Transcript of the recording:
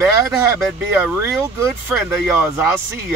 Bad habit be a real good friend of yours. I'll see you.